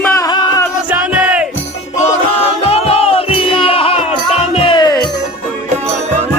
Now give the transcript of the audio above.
মাছ জানে বড় টানে।